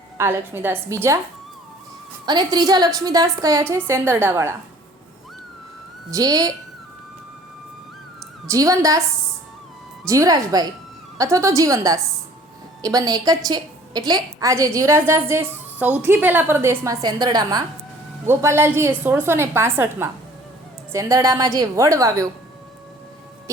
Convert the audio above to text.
આ લક્ષ્મીદાસ બીજા અને ત્રીજા લક્ષ્મીદાસ કયા છે? સેંદરડાવાળા, જે જીવનદાસ જીવરાજભાઈ અથવા તો જીવનદાસ, એ બંને એક જ છે. એટલે આ જે જીવરાજદાસ જે સૌથી પહેલાં પરદેશમાં સેંદરડામાં ગોપાલલાલજીએ 1665માં સેંદરડામાં જે વડ વાવ્યો.